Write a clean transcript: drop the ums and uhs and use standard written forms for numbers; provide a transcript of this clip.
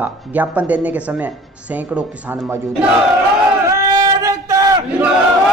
ज्ञापन देने के समय सैकड़ों किसान मौजूद रहे।